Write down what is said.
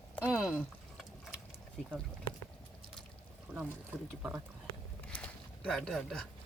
ம். சீக்கிரம் குழம்பு திரிச்சு பறக்கும். டா டா டா.